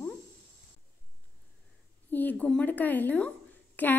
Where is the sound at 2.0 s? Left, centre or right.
Centre.